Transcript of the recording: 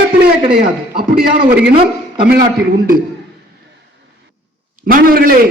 உலகத்திலேயே கிடையாது. அப்படியான ஒரு இனம் தமிழ்நாட்டில் உண்டு. மாணவர்களே.